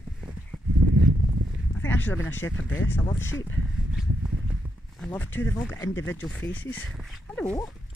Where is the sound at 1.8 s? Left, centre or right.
Centre.